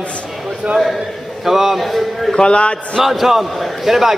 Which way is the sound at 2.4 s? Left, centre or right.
Left.